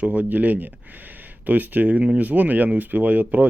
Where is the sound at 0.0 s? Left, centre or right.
Right.